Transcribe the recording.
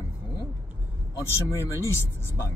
Banku, otrzymujemy list z banku.